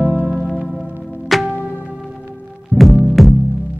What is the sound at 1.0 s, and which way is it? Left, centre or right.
Music, centre.